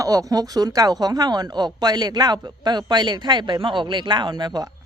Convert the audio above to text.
ออก609ของเฮาอันออกปล่อยเลขลาวปล่อยเลขไทยไปมาออกเลขลาวอันแม่พ่อ